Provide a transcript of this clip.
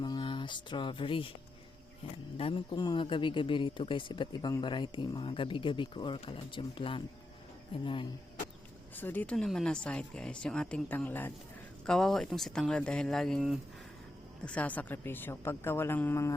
Mga strawberry. Yan. Dami kong mga gabi-gabi rito, guys. Iba't ibang variety. Mga gabi-gabi ko or caladium plant. Ganun. So, dito naman na side, guys, yung ating tanglad. Kawawa itong si tanglad dahil laging nagsasakripisyo. Pagka walang mga